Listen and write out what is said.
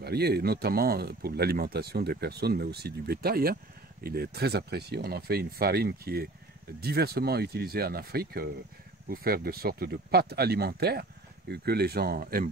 Variés, notamment pour l'alimentation des personnes, mais aussi du bétail, hein. Il est très apprécié. On en fait une farine qui est diversement utilisée en Afrique pour faire de sortes de pâtes alimentaires que les gens aiment.